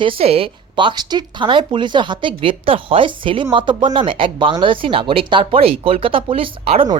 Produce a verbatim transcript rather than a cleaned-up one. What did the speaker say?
শেষে পার্কস্ট্রিট থানায় পুলিশের হাতে গ্রেপ্তার হয় সেলিম মাতব্বর নামে এক বাংলাদেশি নাগরিক। তারপরেই কলকাতা পুলিশ আরও নড়ে।